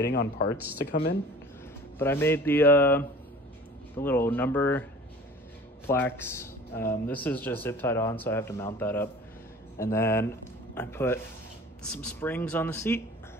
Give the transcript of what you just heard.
Waiting on parts to come in, but I made the little number plaques. This is just zip tied on, so I have to mount that up. And then I put some springs on the seat.